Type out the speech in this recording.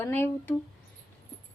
બનાવ્યું હતું.